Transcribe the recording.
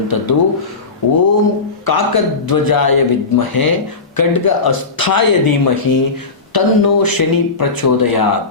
ಓಂ ಕಾಕಧ್ವಜಾಯ ವಿದ್ಮಹೆ ಖಡ್ಗ ಅಸ್ಥಾಯ ಧೀಮಹಿ ತನ್ನೋ ಶನಿ ಪ್ರಚೋದಯಾತ್.